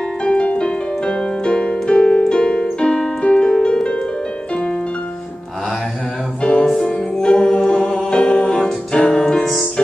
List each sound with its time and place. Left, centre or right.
0.2 s music: left
6.6 s music: centre
7.2 s music: left
9.4 s music: centre